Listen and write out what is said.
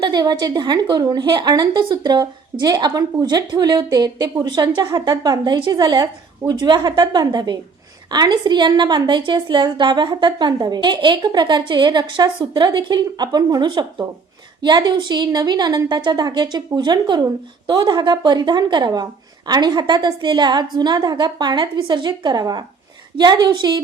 देवाचे ध्यान करून हे अनंत सूत्र जे आपण पूजेत ठेवले होते ते पुरुषांच्या हातात बांधायचे झाल्यास उजव्या हातात बांधावे आणि स्त्रियांना बांधायचे असल्यास डाव्या हातात बांधावे. हे एक प्रकारचे रक्षासूत्र देखील आपण म्हणू शकतो. या दिवशी नवीन अनंताच्या धाग्याचे पूजन करून तो धागा परिधान करावा आणि हातात असलेला जुना धागा पाण्यात विसर्जित करावा. या दिवशी.